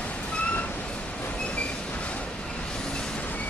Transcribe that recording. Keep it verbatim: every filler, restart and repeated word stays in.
(no speech)